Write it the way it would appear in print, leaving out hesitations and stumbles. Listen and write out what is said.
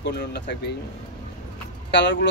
কোন ওড়না থাকবে। এই কালারগুলো।